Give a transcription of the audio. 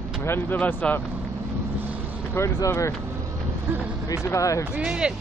We're heading to the bus stop. The recording's over. We survived. We made it.